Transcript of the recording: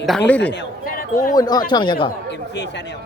ดังเลยนี่ โอ้ยอ้อช่องหยังก่อน MK Channel.